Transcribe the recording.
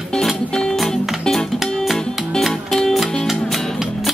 (no speech)